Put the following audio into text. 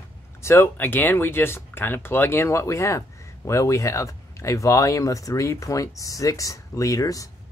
So again, we just kind of plug in what we have. Well, we have a volume of 3.6 liters.